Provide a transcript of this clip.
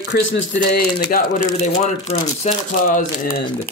Christmas today and they got whatever they wanted from Santa Claus and